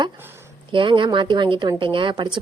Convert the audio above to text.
ஏங்க மாற்றி வாங்கிட்டு வந்துட்டீங்க? படிச்சு.